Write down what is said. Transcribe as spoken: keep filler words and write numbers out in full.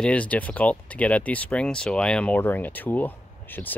It is difficult to get at these springs, so I am ordering a tool. I should say.